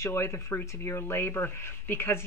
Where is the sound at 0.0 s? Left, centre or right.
Left.